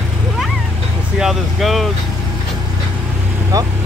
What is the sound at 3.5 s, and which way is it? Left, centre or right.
Speech, right.